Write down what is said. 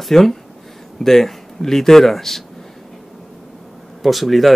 De literas, posibilidad.